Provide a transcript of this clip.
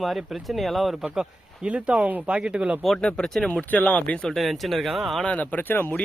மாதிரி பிரச்சனையெல்லாம் ஒரு பக்கம் இழுத்து அவங்க பாக்கெட்டுக்குள்ள போட்டு பிரச்சனை முடிச்சிடலாம் அப்படின்னு சொல்லிட்டு நினைச்சுன்னு இருக்காங்க. ஆனா அந்த பிரச்சனை.